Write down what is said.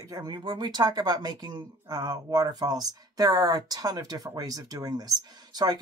I mean, when we talk about making waterfalls, there are a ton of different ways of doing this. So I